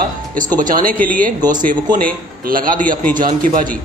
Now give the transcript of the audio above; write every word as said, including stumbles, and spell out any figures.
इसको बचाने के लिए गौ सेवकों ने लगा दी अपनी जान की बाजी।